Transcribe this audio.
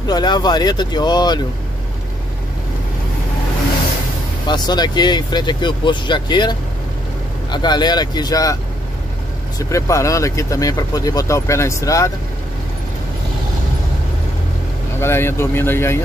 Olhar a vareta de óleo. Passando aqui em frente aqui o posto Jaqueira. A galera aqui já se preparando aqui também para poder botar o pé na estrada. A galerinha dormindo aí ainda.